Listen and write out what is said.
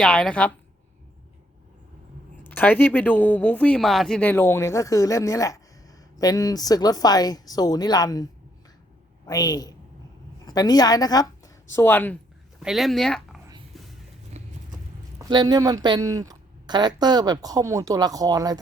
ยายนะครับ ใครที่ไปดู movie มาที่ในโรงเนี่ยก็คือเล่มนี้แหละ เป็นศึกรถไฟสู่นิรันดร์ นี่ เป็นนิยายนะครับ ส่วนไอ้เล่มเนี้ย มันเป็น character แบบข้อมูลตัวละครอะไร